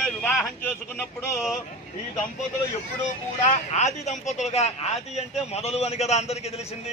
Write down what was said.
వివాహం చేసుకున్నప్పుడు ఈ దంపతులు ఎప్పుడూ కూడా ఆది దంపతులుగా, ఆది అంటే మొదలు అని కదా అందరికీ తెలిసింది.